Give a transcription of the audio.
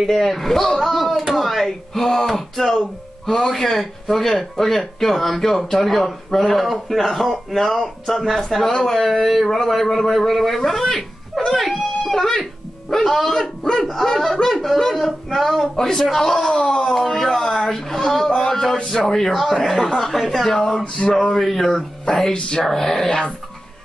In. Oh my! Oh. So. Okay, go, go, time to go. Run away. No, no, no, something has to happen. Run away, run away, run away, run away, run away, run away, run away, run away, run, run, run, run, run, run. No. Okay, sir. Oh, gosh. Oh, don't show me your face. No. Don't show me your face, you're hideous.